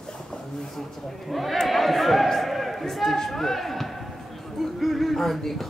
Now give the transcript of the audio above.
An die.